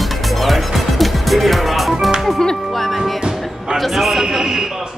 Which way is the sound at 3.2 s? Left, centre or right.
Right.